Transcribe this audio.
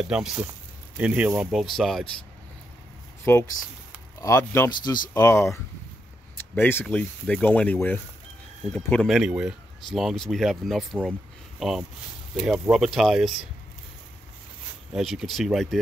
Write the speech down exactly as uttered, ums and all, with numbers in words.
Dumpster in here on both sides. Folks, our dumpsters are basically, they go anywhere. We can put them anywhere as long as we have enough room. Um, they have rubber tires, as you can see right there.